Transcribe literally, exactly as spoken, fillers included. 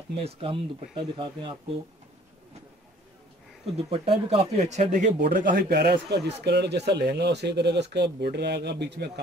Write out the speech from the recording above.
में इसका हम दुपट्टा दिखाते हैं आपको। तो दुपट्टा भी काफ़ी अच्छा है, देखिए बॉर्डर काफ़ी प्यारा है इसका, जिस कलर जैसा लहंगा उसी तरह का इसका बॉर्डर आएगा, बीच में।